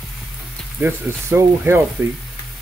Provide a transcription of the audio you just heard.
This is so healthy.